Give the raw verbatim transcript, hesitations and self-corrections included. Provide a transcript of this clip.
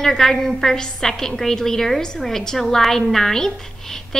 Kindergarten, first, second grade leaders. We're at July ninth.